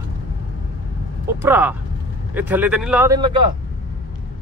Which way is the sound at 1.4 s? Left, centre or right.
Centre.